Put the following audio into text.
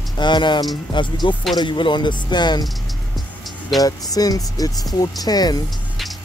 And as we go further, you will understand that since it's 410,